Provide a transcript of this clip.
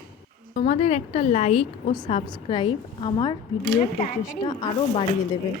তোমাদের একটা লাইক ও সাবস্ক্রাইব আমার ভিডিওর প্রচেষ্টা আরও বাড়িয়ে দেবে।